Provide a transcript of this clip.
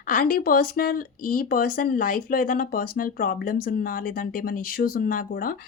And ఈ person లైఫ్‌లో ఏదైనా పర్సనల్ ప్రాబ్లమ్స్ ఉన్నా, లేదంటే ఏమైనా ఇష్యూస్ ఉన్నా కూడా.